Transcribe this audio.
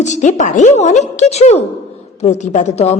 বুঝতে পারে অনেক কিছু। প্রতিবাদ।